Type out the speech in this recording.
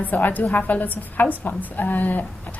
So I do have a lot of houseplants at